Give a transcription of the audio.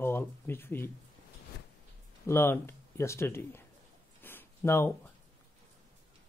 All which we learned yesterday. Now.